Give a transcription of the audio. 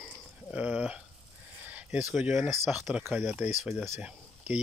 इसको जो है ना सख्त रखा जाता है इस वजह से। कि।